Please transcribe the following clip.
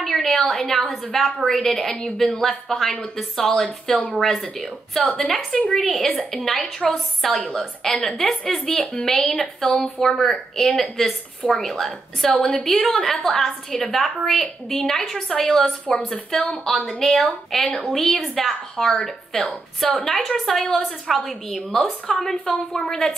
Your nail and now has evaporated and you've been left behind with the solid film residue. So the next ingredient is nitrocellulose, and this is the main film former in this formula. So when the butyl and ethyl acetate evaporate, the nitrocellulose forms a film on the nail and leaves that hard film. So nitrocellulose is probably the most common film former that's